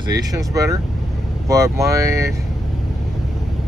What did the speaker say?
Better, but my